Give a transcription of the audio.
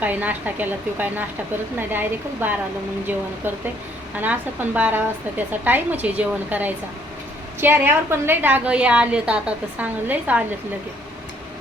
काही नाश्ता केला, तो काही नाश्ता करत नाही, डायरेक्टच 12ला मग जेवण करतोय. आणि असं पण 12 वाजता त्याचा टाईमच आहे जेवण करायचा. चेहऱ्यावर पण लई डाग या आलेत आता, तर सांग लईच आलेत लगे.